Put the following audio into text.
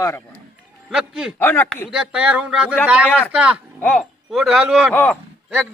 बरं बरं. नक्की? हो, नक्की. उद्या तयार होऊन राहतो 10 उद्या तयार. वाजता. हो. कोट घालून. हो. एक.